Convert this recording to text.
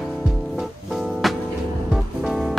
(no speech)